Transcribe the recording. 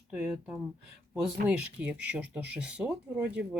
Коштує там по знижці, якщо ж то 600 вроде бы.